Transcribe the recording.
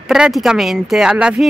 Praticamente alla fine.